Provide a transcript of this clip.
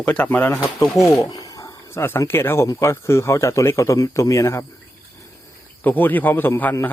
ก็จับมาแล้วนะครับ ตัวผู้ สังเกตนะครับผมก็คือเขาจะตัวเล็กกว่าตัวเมียนะครับ ตัวผู้ที่พร้อมผสมพันธุ์นะ